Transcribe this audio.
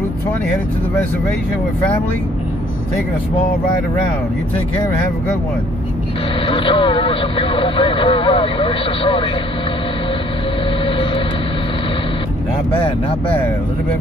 Route 20, headed to the reservation with family, taking a small ride around. You take care and have a good one. You too. It's a beautiful day for a ride. Nice and sunny. Not bad, not bad. A little bit.